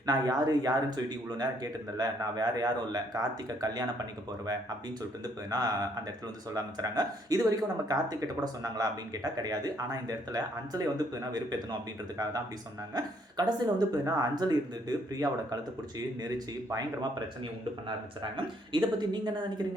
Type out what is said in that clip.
நான் யாரு யாருன்னு சொல்லிட்டு இவ்வளோ நேரம் கேட்டிருந்தல, நான் வேற யாரும் இல்லை, கார்த்திகை கல்யாணம் பண்ணிக்க போறவ அப்படின்னு சொல்லிட்டு வந்து பார்த்தீங்கன்னா அந்த இடத்துல வந்து சொல்ல ஆரம்பிச்சாங்க. இது வரைக்கும் நம்ம கார்த்திக் கிட்ட கூட சொன்னாங்களா அப்படின்னு கேட்டால் கிடையாது. ஆனால் இந்த இடத்துல அஞ்சலி வந்து பார்த்தீங்கன்னா வெறுப்பேற்றணும் அப்படின்றதுக்காக தான் அப்படி சொன்னாங்க. கடைசியில் வந்து பார்த்தீங்கன்னா அஞ்சலி இருந்துட்டு பிரியாவோட கழுத்தை பிடிச்சி நெரிச்சு பயங்கரமாக பிரச்சனையை உண்டு பண்ண ஆரம்பிச்சாங்க. இதை பற்றி நீங்கள் என்ன நினைக்கிறீங்க?